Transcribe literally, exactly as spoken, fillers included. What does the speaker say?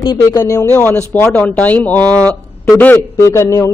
पे करने होंगे, on spot, on time और टुडे पे करने होंगे।